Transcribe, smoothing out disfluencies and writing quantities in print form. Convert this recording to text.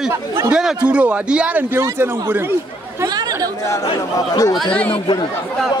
Ku daina turowa, duk yaron da ya wuce nan gurin. Yau wata nan gurin.